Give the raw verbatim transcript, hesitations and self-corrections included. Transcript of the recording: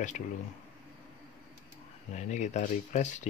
Refresh dulu. Nah, ini kita refresh.